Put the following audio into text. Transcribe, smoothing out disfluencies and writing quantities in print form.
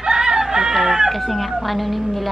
Prepared. Kasi nga, kung ano yung nila.